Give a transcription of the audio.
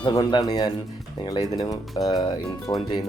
അതുകൊണ്ടാണ് ഞാൻ നിങ്ങളെ ഇതിന് ഇൻഫോം ചെയ്യുന്നത്.